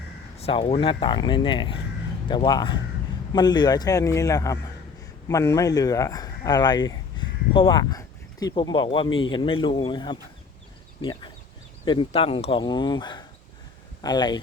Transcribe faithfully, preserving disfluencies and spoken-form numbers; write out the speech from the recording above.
เสาหน้าต่างแน่ๆ แต่ว่ามันเหลือแค่นี้แหละครับ มันไม่เหลืออะไร เพราะว่าที่ผมบอกว่ามีเห็นไม่รู้ไหมครับ เนี่ย เป็นตั้งของอะไร